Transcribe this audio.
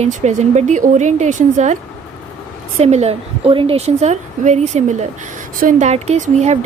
Present, but the orientations are similar. Orientations are very similar. So in that case we have